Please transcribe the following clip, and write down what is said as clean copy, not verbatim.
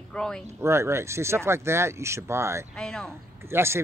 Growing. Right, right. See, stuff like that you should buy. I know. That